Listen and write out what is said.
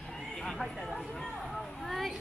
はい。